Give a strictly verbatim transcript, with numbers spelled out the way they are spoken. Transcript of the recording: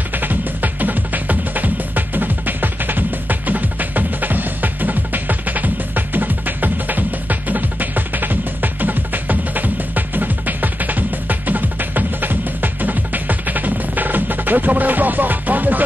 We're coming in rougher on this.